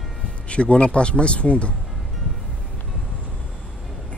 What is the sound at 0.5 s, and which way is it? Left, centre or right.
Speech, left.